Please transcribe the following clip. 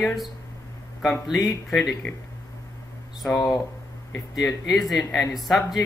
Complete predicate. So if there isn't any subject.